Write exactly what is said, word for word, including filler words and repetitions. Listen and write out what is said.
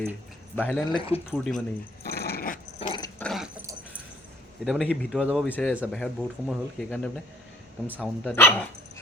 বাহিৰলৈ আনিলে খুব ফূৰ্তি মানে সি। এতিয়া মানে সি ভিতৰত যাব বিচাৰি আছে, বাহিৰত বহুত সময় হ'ল, সেইকাৰণে মানে একদম চাউণ্ড এটা দি।